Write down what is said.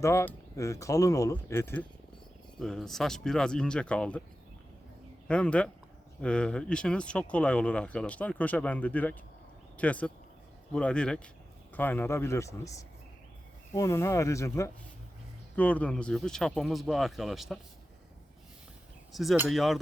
Daha kalın olur eti. Saç biraz ince kaldı. Hem de işiniz çok kolay olur arkadaşlar. Köşe bendi direkt kesip buraya direkt kaynatabilirsiniz. Onun haricinde gördüğünüz gibi çapamız bu arkadaşlar. Size de yardım.